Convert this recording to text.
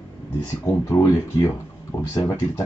Desse controle aqui, ó. Observa que ele está